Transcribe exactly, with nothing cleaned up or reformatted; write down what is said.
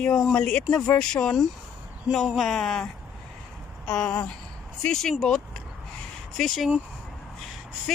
Yung maliit na version ng uh, uh, fishing boat, fishing.